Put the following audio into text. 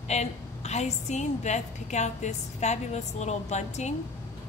And I seen Beth pick out this fabulous little bunting.